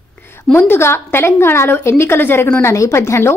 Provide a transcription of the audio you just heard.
ముందుగా తెలంగాణలో ఎన్నికలు జరగనున్న నేపథ్యంలో.